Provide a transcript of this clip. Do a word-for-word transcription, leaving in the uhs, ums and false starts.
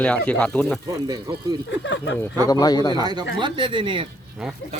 แล้วที่ขาดทุนนะ ท่อนแบ่งเขาคืน เออได้กำไรอีกต่างหาก ครับเหมือนเด้นี่ นะ